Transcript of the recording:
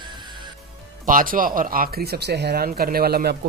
पांचवा और आखिरी सबसे हैरान करने वाला मैं आपको